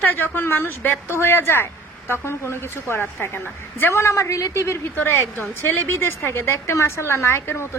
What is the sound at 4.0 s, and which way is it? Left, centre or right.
Speech, left.